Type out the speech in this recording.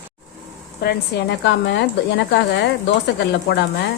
Friends, எனக்காக தோசைக்கல்லில் போடாமல்.